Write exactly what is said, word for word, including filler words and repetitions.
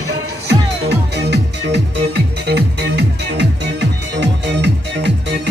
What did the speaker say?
(no speech)